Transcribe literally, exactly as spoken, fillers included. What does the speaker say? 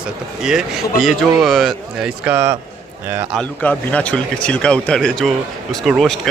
तो ये ये जो इसका आलू का बिना छिलके छिलका उतारे जो उसको रोस्ट।